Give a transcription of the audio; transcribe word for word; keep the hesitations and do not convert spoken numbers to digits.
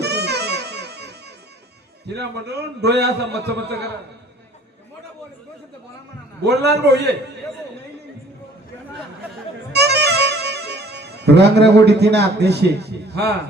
तिला म्हणून डोळे असा मच्च मच्च करा. बोलणार भाऊ ये. रंग रंगोटी तिना हात. हा.